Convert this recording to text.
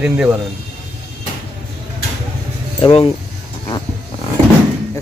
দিয়ে বানানো। এবং।